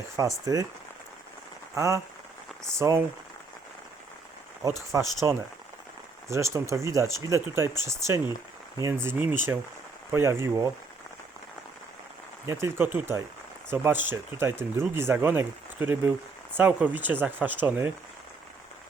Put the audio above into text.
Chwasty, a są odchwaszczone. Zresztą to widać, ile tutaj przestrzeni między nimi się pojawiło. Nie tylko tutaj. Zobaczcie, tutaj ten drugi zagonek, który był całkowicie zachwaszczony.